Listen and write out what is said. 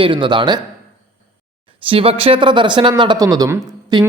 ചേരുന്നതാണ്. ശിവക്ഷേത്ര ദർശനം നടത്തുന്നതും.